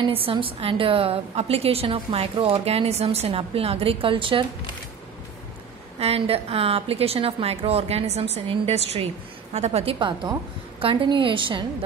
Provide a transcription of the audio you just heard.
Organisms and application of microorganisms in agriculture and application of microorganisms in industry, அதை பற்றி பார்த்தோம். Continuation.